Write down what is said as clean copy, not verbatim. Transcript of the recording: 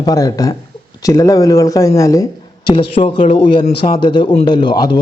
പറയട്ടെ, ചില ലെവലുകൾ കഴിഞ്ഞാൽ ചില സ്റ്റോക്കുകൾ ഉയരാൻ സാധ്യത ഉണ്ടല്ലോ. അതുപോലെ.